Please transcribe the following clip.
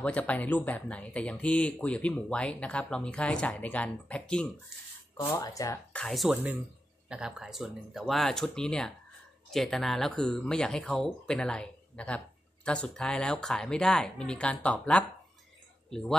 ว่าจะไปในรูปแบบไหน แต่อย่างที่คุยกับพี่หมูไว้นะครับ เรามีค่าใช้จ่ายในการ packing ก็อาจจะขายส่วนหนึ่งนะครับ ขายส่วนหนึ่ง แต่ว่าชุดนี้เนี่ย เจตนาแล้วคือไม่อยากให้เขาเป็นอะไรนะครับ ถ้าสุดท้ายแล้วขายไม่ได้ ไม่มีการตอบรับ หรือว่า